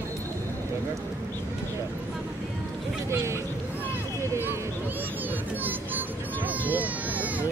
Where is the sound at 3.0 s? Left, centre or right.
Right.